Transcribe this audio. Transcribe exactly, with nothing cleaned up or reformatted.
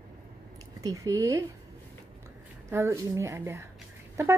T V. Lalu ini ada tempat.